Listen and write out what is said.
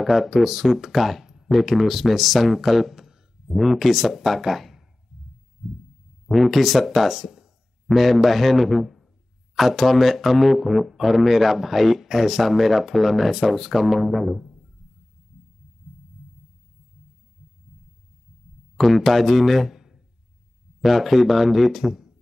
धागा तो सूत का है, लेकिन उसमें संकल्प हूं की सत्ता का है। हूं की सत्ता से मैं बहन हूं अथवा मैं अमुक हूं और मेरा भाई ऐसा, मेरा फलाना ऐसा, उसका मंगल हो। कुंता जी ने राखड़ी बांधी थी।